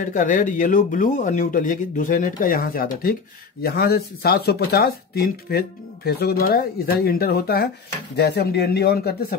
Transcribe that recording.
का red, yellow, blue और neutral, ये दूसरे नेट का यहाँ से आता है, ठीक। यहाँ से 750 तीन फेसों के द्वारा इधर इंटर होता है। जैसे हम DND on करते सब।